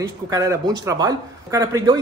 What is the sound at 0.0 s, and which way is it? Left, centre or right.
Speech, centre.